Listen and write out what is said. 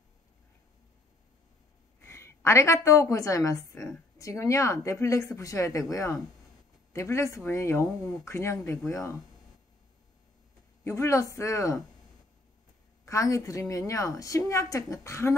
ありがとうございます. 지금요, 넷플릭스 보셔야 되고요. 넷플릭스 보면 영어 공부 그냥 되고요. 유플러스 강의 들으면요, 심리학자 다.